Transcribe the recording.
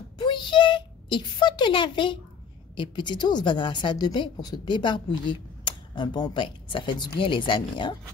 Bouillé, il faut te laver. Et Petit Ours va dans la salle de bain pour se débarbouiller. Un bon bain, ça fait du bien les amis, hein?